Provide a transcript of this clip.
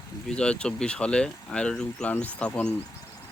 বিজয় 24 হলে iron plant স্থাপন।